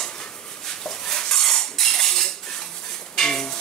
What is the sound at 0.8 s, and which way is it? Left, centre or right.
Cutlery, centre.